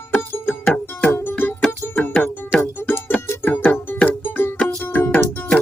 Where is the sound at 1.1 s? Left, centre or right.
Left.